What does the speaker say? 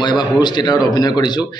মই এবাৰ সূৰুজ থিয়েটাৰত অভিনয় কৰিছোঁ।